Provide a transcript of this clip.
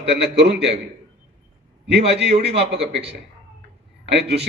त्यांना करून द्यावी, ही माझी एवढी माफक अपेक्षा आहे. आणि दुसरी